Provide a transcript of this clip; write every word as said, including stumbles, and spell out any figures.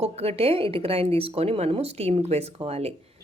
ఒక్కొక్కటే ఇటుకరాయిని తీసుకొని మనము స్టీమ్కి వేసుకోవాలి.